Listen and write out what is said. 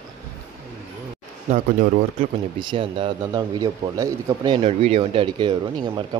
நான் கொஞ்சம் ஒரு ஒர்க்கில் கொஞ்சம் பிஸியாக இருந்தேன், அதனால தான் வீடியோ போடல. இதுக்கப்புறம் என்னோடய வீடியோ வந்துட்டு அடிக்கடி வரும். நீங்கள் மறக்காம.